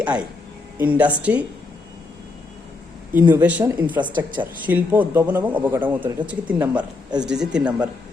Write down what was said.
Industry innovation infrastructure, শিল্প উদ্ভাবন এবং অবকাঠামো উন্নয়ন। এটা হচ্ছে কি 3 নাম্বার, এসডিজি 3 নাম্বার।